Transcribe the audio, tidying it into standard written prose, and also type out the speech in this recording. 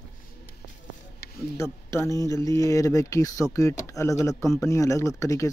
दबता नहीं जल्दी। ये एयरबैग की सॉकेट अलग अलग कंपनी अलग अलग तरीके।